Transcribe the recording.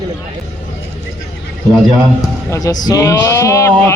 রাজা। রাজা শট।